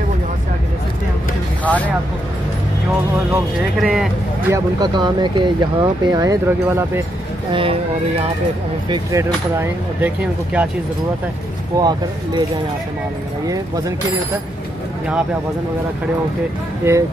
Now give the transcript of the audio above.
वो यहाँ से आके ले सकते हैं। हम दिखा रहे हैं आपको, जो लोग देख रहे हैं ये अब उनका काम है कि यहाँ पे आएँ दरोगे वाला पे और यहाँ पे रफ़ीक ट्रेडर पर आएँ और देखें उनको क्या चीज़ ज़रूरत है, वो आकर ले जाएँ यहाँ से माल वगैरह। ये वज़न के लिए होता है, यहाँ पे आप वज़न वगैरह खड़े होके ये।